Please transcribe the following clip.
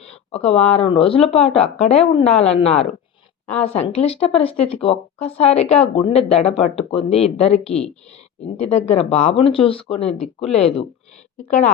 ఒక వారం రోజుల పాటు అక్కడే ఉండాలన్నారు. ఆ సంక్లిష్ట పరిస్థితికి ఒక్కసారిగా గుండె దడ పట్టుకుంది ఇద్దరికీ. ఇంటి దగ్గర బాబును చూసుకునే దిక్కు లేదు. ఇక్కడ.